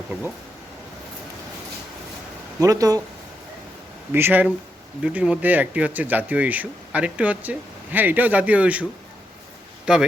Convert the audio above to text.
করব। মূলত বিষয়ের দুটির মধ্যে একটি হচ্ছে জাতীয় ইস্যু, আরেকটি হচ্ছে, হ্যাঁ এটাও জাতীয় ইস্যু, তবে।